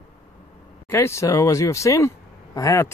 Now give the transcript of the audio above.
Okay, so as you have seen, I had